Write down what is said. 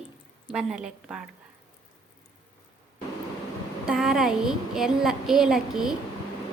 ಬನ್ನಲೆಗ್ ಪಾಡ್ಗ. ತಾರಾಯಿ, ಎಲ್ಲ ಏಲಕ್ಕಿ.